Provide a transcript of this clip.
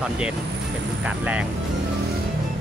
ตอนเย็นเป็นอากาศแรง